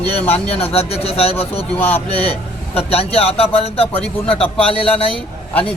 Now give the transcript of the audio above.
म्हणजे मान्य नगराध्यक्ष साहेब असो किंवा आपले हे, तर त्यांचे आतापर्यंत परिपूर्ण टप्पा आलेला नाही आणि.